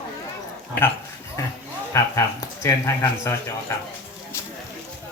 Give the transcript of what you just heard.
ครับ ครับ ครับ เชิญทางท่าน สจ. ครับ